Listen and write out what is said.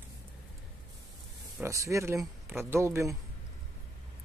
Просверлим, продолбим.